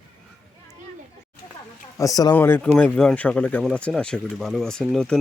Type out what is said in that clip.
আসসালামু আলাইকুম এভরিওয়ান, সকলে কেমন আছেন? আশা করি ভালো আছেন। নতুন।